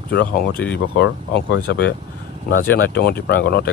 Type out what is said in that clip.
জোৰা সংহতি দিৱসৰ অংশ হিচাপে নাজিৰা নাট্যমন্দিৰ প্ৰাংগণত।